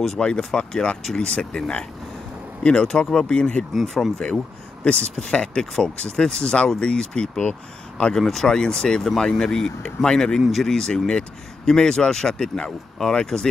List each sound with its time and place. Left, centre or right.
0.2 s speech: centre
3.7 s speech: centre
4.8 s speech: left
8.1 s speech: centre